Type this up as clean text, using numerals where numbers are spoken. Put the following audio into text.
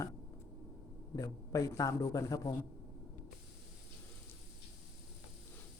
เดี๋ยวไปตามดูกันครับผม